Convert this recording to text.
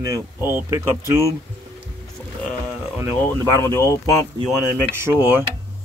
The oil pickup tube on the bottom of the oil pump, you want to make sure.